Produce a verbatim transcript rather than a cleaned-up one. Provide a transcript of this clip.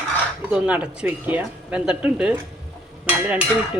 ഇതൊന്ന് അടച്ച് വെക്കുക. വെന്തിട്ടുണ്ട്. നാല് രണ്ട് മിനിറ്റ്.